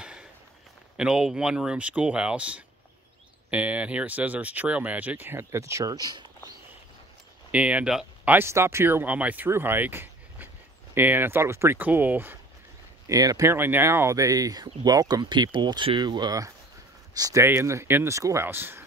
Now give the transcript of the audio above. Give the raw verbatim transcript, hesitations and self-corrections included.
An old one-room schoolhouse. And here it says there's trail magic at, at the church. And uh, I stopped here on my through hike, and I thought it was pretty cool. And apparently now they welcome people to uh, stay in the in the schoolhouse.